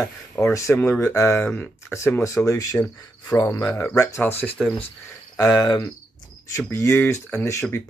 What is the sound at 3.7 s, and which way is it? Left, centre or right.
Speech, left.